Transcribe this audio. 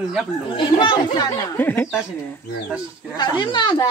Belum. Lima di sana. Ini tes ini. Tes lima, Mbak.